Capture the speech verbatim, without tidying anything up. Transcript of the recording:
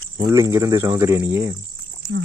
முள் இங்கிருந்து சமக்கிறியா நீ?